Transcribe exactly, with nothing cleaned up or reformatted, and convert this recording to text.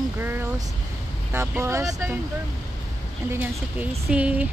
Girls. Tapos, and then yan si Casey.